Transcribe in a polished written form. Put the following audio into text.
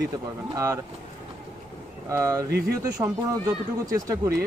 দিতে পারবেন। আর রিভিউতে সম্পূর্ণ যতটুকু চেষ্টা করি।